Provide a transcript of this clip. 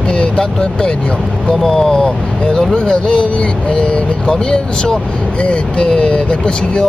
Tanto empeño como don Luis Belleri en el comienzo, después siguió